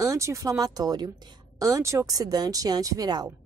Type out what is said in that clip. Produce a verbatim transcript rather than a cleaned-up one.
anti-inflamatório, antioxidante e antiviral.